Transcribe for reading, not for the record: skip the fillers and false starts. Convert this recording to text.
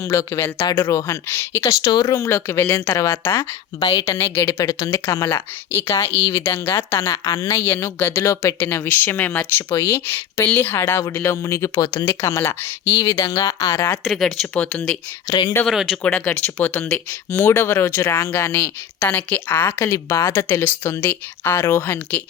రూమ్లోకి వెళ్తాడు రోహన్. ఇక స్టోర్ రూమ్లోకి వెళ్ళిన తర్వాత బయటనే గడిపెడుతుంది కమల. ఇక ఈ విధంగా తన అన్నయ్యను గదిలో పెట్టిన విషయమే మర్చిపోయి పెళ్లి హడావుడిలో మునిగిపోతుంది కమల. ఈ విధంగా ఆ రాత్రి గడిచిపోతుంది. రెండవ రోజు కూడా గడిచిపోతుంది. మూడవ రోజు రాగానే తనకి ఆకలి బాధ తెలుస్తుంది ఆ రోహన్కి.